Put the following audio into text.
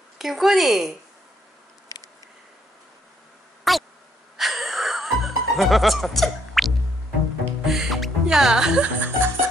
김코니. 진짜. 야.